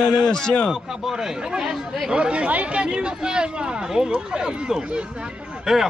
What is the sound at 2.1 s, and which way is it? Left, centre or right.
Speech, right.